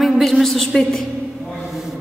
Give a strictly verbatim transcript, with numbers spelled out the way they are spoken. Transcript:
Μην μπεις μες στο σπίτι.